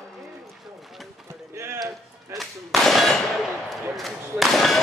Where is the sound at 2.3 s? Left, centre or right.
Centre.